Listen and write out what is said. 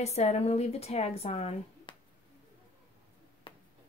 I said, I'm going to leave the tags on.